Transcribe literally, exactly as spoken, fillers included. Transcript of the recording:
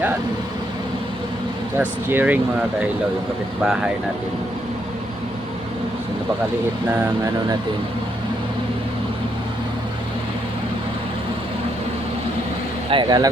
Yan. Just cheering mga kahilaw yung kapitbahay natin. So napakaliit ng ano natin. Ay, akala